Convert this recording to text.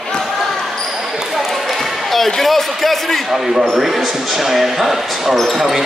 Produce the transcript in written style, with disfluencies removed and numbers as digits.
Hey, good hustle, Cassidy. Holly Rodriguez and Cheyenne Hunt are coming.